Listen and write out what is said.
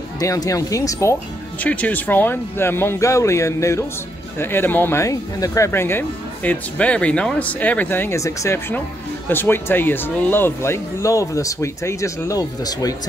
Downtown Kingsport. Choo Choo's frying the Mongolian noodles, the edamame, and the crab rangoon. It's very nice. Everything is exceptional. The sweet tea is lovely. Love the sweet tea. Just love the sweet tea.